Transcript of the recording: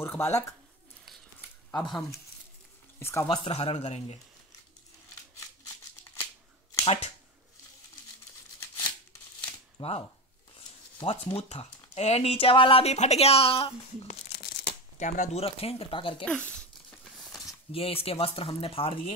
मूर्ख बालक, अब हम इसका वस्त्र हरण करेंगे। हट। वाह, बहुत स्मूथ था। ए नीचे वाला भी फट गया। कैमरा दूर रखें कृपा करके। ये इसके वस्त्र हमने फाड़ दिए।